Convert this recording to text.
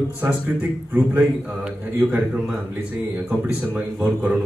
सांस्कृतिक ग्रुपलाई यो कार्यक्रममा हामीले चाहिँ कम्पिटिसनमा इन्भल्भ गराउनु।